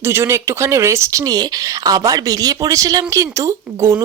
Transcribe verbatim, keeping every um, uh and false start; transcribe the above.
দুজনে একটুখানি রেস্ট নিয়ে আবার বেরিয়ে পড়েছিলাম কিন্তু গনু।